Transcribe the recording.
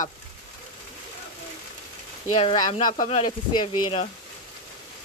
Yeah, right. I'm not coming out there to save you, you know.